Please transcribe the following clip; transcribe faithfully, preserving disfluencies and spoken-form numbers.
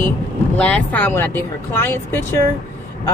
Last time when I did her client's picture.